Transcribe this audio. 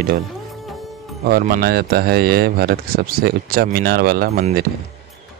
और माना जाता है ये भारत का सबसे ऊंचा मीनार वाला मंदिर है।